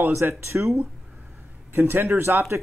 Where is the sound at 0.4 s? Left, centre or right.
Right.